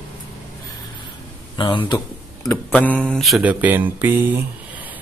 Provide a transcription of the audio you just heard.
Nah, untuk depan sudah PNP.